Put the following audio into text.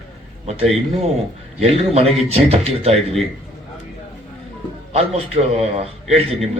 ಮತ್ತೆ ಇನ್ನೂ ಎಲ್ಲರೂ ಮನೆಗೆ ಜೀತಕ್ಕಿರ್ತಾ ಇದ್ವಿ. ಆಲ್ಮೋಸ್ಟ್ ಹೇಳ್ತೀನಿ ನಿಮ್ಗೆ.